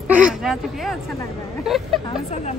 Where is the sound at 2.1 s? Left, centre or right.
Left.